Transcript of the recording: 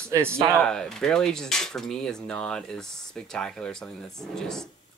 Style. Yeah, barrel aged for me is not as spectacular as something that's just